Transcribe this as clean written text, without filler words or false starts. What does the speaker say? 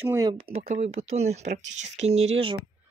Почему я боковые бутоны практически не режу?